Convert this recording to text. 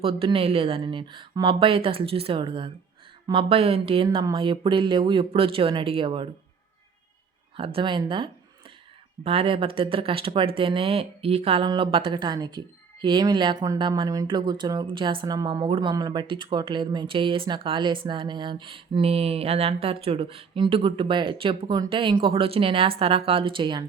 పొద్దున్నే వెళ్ళేదాన్ని నేను. మా అబ్బాయి అయితే అసలు చూసేవాడు కాదు. మా అబ్బాయి ఏంటి, ఏందమ్మా ఎప్పుడు వెళ్ళావు ఎప్పుడు వచ్చావు అని అడిగేవాడు. అర్థమైందా? భార్యాభర్త ఇద్దరు కష్టపడితేనే ఈ కాలంలో బతకటానికి. ఏమీ లేకుండా మనం ఇంట్లో కూర్చొని వర్క్ చేస్తున్నాం, మా మొగుడు మమ్మల్ని పట్టించుకోవట్లేదు, మేము చేయేసినా కాలేసినా అని అది అంటారు చూడు. ఇంటి గుట్టు చెప్పుకుంటే ఇంకొకడు వచ్చి నేను వేస్తారా కాలు చెయ్యి.